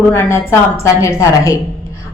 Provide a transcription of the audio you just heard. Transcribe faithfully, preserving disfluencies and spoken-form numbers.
आणण्याचा आमचा निर्धार आहे.